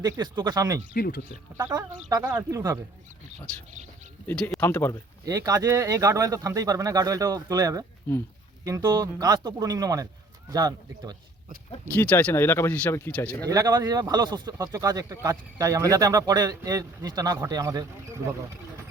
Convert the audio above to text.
দেখতে চোখের সামনেই। কি লুট হচ্ছে? টাকা টাকা আর কি লুট হবে? আচ্ছা, এই যে থামতে পারবে? এই কাজে এই গার্ডওয়াল তো থামতেই পারবে না, গার্ডওয়ালটাও চলে যাবে। কিন্তু কাজ তো পুরো নিম্নমানের যা দেখতে পাচ্ছি। কি চাইছেন এলাকাবাসী হিসাবে, কি চাইছেন? এলাকাবাসী হিসেবে ভালো স্বচ্ছ স্বচ্ছ কাজ, একটা কাজ চাই আমরা, যাতে আমরা পরে এই জিনিসটা না ঘটে আমাদের দুর্ভাগ্য।